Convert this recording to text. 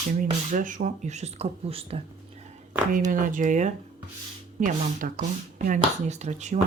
Minut zeszło i wszystko puste. Miejmy nadzieję. Ja mam taką. Ja nic nie straciłam.